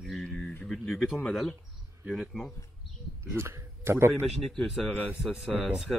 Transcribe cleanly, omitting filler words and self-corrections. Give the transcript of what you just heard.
Du béton de ma dalle. Et honnêtement, je ne pouvais pas imaginer que ça serait.